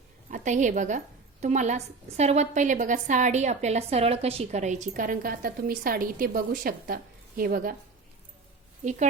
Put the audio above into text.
आता हे बघा, तुम्हाला सर्वात पहिले बघा साडी आपल्याला सरळ कशी करायची, कारण का आता तुम्ही साडी इथे बघू शकता. हे बघा, इकडे.